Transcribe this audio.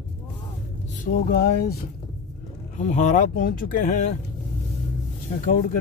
So guys, हम हारा पहुंच चुके हैं, चेकआउट।